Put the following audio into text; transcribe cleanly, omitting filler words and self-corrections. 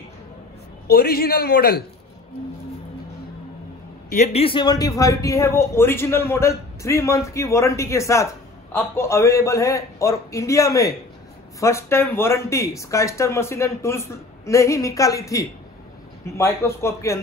Original model, ये D75T है, वो original model 3 month की वारंटी के साथ आपको अवेलेबल है। और इंडिया में first time warranty Skystar machine and tools ने ही निकाली थी माइक्रोस्कोप के अंदर।